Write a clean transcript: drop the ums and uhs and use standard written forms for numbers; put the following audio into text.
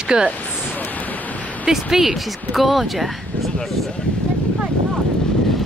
Guts. This beach is gorgeous.